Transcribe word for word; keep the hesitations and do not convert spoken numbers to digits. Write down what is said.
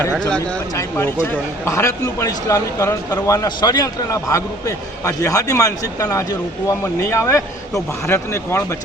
જમીન પચાઈ પાડી છે. ભારતનું પણ ઇસ્લામીકરણ કરવાના ષડયંત્રના ભાગરૂપે આ જેહાદી માનસિકતાને આજે રોકવામાં નહીં આવે તો ભારતને કોણ બચાવે?